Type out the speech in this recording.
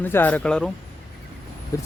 ചാരക്കളറും ഒരു.